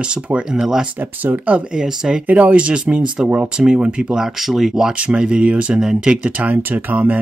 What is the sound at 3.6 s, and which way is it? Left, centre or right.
Speech, right.